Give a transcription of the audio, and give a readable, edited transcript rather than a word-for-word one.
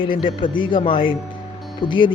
പ്രതീകമായി പുതിയ.